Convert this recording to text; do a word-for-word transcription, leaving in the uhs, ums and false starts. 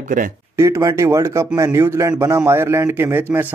करें। T twenty world cup में New Zealand बनाम आयरलैंड के मैच में।